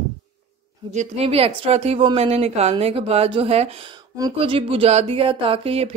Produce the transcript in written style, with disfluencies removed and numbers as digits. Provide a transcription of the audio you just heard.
जितनी भी एक्स्ट्रा थी वो मैंने निकालने के बाद जो है उनको जी बुझा दिया ताकि ये।